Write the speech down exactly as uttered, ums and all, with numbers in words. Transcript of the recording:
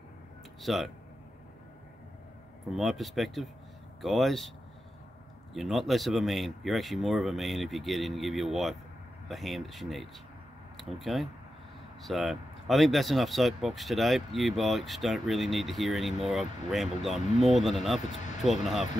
So, from my perspective, guys, you're not less of a man. You're actually more of a man if you get in and give your wife the hand that she needs. Okay? So, I think that's enough soapbox today. You blokes don't really need to hear any more. I've rambled on more than enough. It's twelve and a half minutes.